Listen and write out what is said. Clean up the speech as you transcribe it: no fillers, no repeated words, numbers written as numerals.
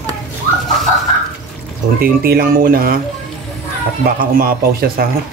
So, unti-unti lang muna at baka umapaw siya sa